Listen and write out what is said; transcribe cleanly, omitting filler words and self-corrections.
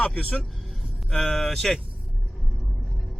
Yapıyorsun? Şey.